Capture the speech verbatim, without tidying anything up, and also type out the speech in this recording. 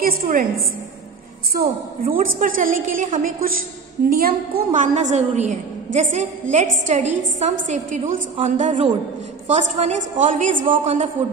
Students, so roads पर चलने के लिए हमें कुछ नियम को मानना जरूरी है। जैसे let's study some safety rules on the road. First one is always walk on the foot.